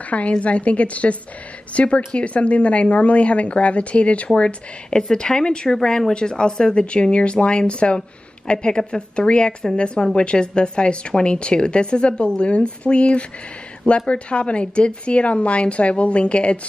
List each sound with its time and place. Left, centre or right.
0.4 s speech: left
4.9 s speech: left
5.8 s a woman's voice: centre; by 8.0 s left
8.5 s a woman's voice: left